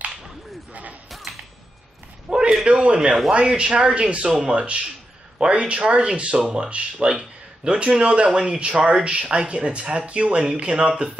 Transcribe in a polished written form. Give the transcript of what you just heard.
What are you doing, man? Why are you charging so much? Why are you charging so much? Like, don't you know that when you charge, I can attack you and you cannot defend?